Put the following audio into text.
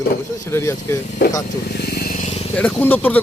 সেটারই আজকে কাজ চলছে। এটা কোন দপ্তর?